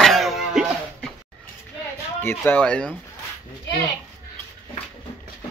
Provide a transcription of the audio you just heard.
Kita awak tu. Yeah.